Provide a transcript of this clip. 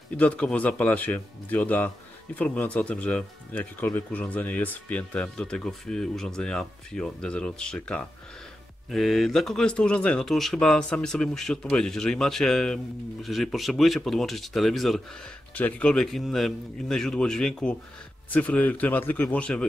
I dodatkowo zapala się dioda informująca o tym, że jakiekolwiek urządzenie jest wpięte do tego urządzenia FiiO D03K. Dla kogo jest to urządzenie? No to już chyba sami sobie musicie odpowiedzieć. Jeżeli potrzebujecie podłączyć telewizor czy jakiekolwiek inne źródło dźwięku, cyfry, które ma tylko i wyłącznie